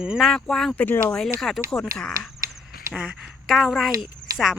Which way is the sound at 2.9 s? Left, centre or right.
Centre.